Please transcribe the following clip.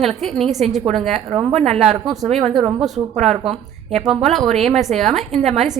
உங்களுக்கு நீங்கள் செஞ்சு கொடுங்க, ரொம்ப நல்லாயிருக்கும். சுவை வந்து ரொம்ப சூப்பராக இருக்கும். எப்போ போல் ஒரே மாதிரி செய்யாமல் இந்த மாதிரி.